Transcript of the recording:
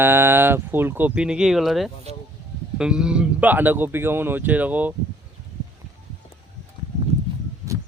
ফুলকপি নাকি এগুলো রে, বাঁধাকপি কেমন হচ্ছে দেখো।